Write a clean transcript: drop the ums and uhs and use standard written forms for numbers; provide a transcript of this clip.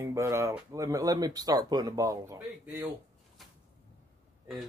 But let me start putting the bottles on. Big deal is